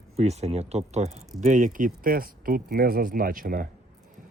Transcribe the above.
Писані. Тобто деякий тест тут не зазначено.